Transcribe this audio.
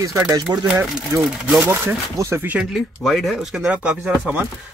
इसका डैशबोर्ड जो है, जो ग्लो बॉक्स है, वो सफिशिएंटली वाइड है, उसके अंदर आप काफी सारा सामान